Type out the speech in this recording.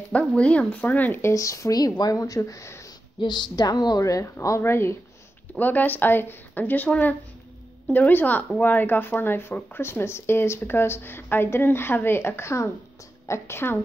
But William, Fortnite is free. Why won't you just download it already? Well, guys, I just wanna. The reason why I got Fortnite for Christmas is because I didn't have a account.